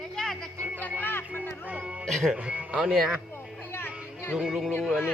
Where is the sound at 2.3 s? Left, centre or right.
Centre.